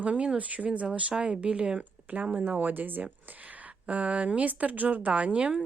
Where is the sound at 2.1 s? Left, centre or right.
Right.